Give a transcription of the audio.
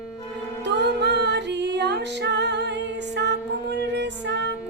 তোমারই আশায় সা কোমল রে সা।